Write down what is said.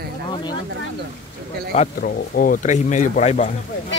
Más o menos. 4 o 3 y medio por ahí va.